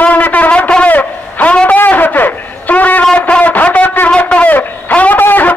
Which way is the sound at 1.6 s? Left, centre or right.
Left.